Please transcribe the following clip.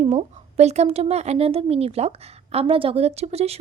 Welcome to my another mini vlog. আমরা জগদ্ধাত্রী পুজোর।